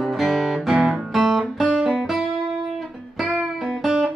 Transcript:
(no speech)